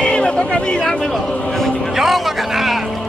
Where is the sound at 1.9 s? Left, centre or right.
Centre.